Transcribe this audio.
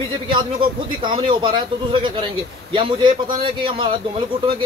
BJP के आदमी को खुद ही काम नहीं हो पा रहा है तो दूसरे क्या करेंगे? या मुझे पता नहीं कि हमारा धूमलकोट में।